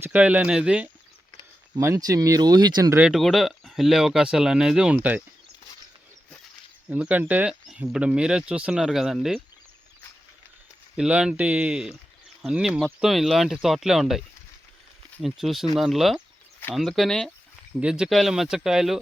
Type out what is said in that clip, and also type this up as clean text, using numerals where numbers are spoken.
గజ్జికాయలు అనేది మంచి మీరు ఊహించిన రేటు కూడా వెళ్ళే అవకాశాలు అనేది ఉంటాయి. ఎందుకంటే ఇప్పుడు మీరే చూస్తున్నారు కదండి, ఇలాంటి అన్నీ మొత్తం ఇలాంటి తోటలే ఉన్నాయి నేను చూసిన దాంట్లో. అందుకని గెజ్జికాయలు మచ్చకాయలు.